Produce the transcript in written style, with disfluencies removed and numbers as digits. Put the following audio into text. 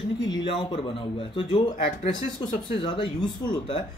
की लीलाओं पर बना हुआ है। तो जो एक्ट्रेसेस को सबसे ज़्यादा यूजफुल होता है।